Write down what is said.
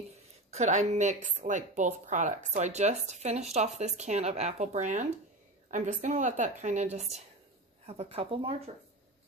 Could I mix like both products? So I just finished off this can of Apple Brand. I'm just gonna let that kind of just have a couple more.